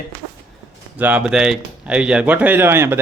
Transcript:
જો આ બધા આવી ગયા, ગોઠવાઈ જાવ અહીંયા બધા.